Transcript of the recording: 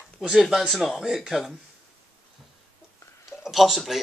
Was he advancing army at Kelham? Possibly.